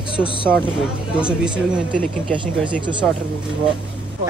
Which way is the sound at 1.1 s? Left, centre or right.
Centre.